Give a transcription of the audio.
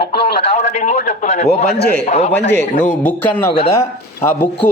Book లో ఉన్న కావాలంటే ఇంకోటి చెప్తున్నాను. ఓ పని చేయి, నువ్వు బుక్ అన్నావు కదా, ఆ బుక్.